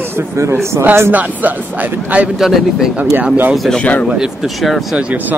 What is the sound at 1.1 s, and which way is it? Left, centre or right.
A man's voice, right.